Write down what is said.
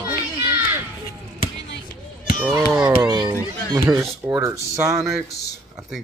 Oh. Just ordered Sonics. I think.